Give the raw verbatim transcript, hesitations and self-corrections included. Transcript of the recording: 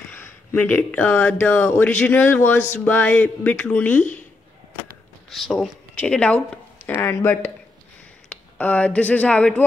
Made it. Uh, the original was by Bitlooney, so check it out. And but uh, this is how it was.